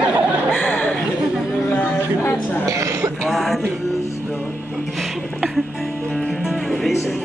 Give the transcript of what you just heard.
Father's door.